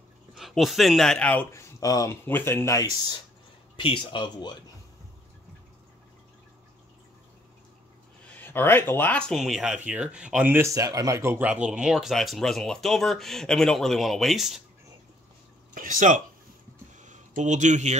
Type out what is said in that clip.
We'll thin that out with a nice piece of wood. All right, the last one we have here on this set, I might go grab a little bit more because I have some resin left over and we don't really want to waste. So, what we'll do here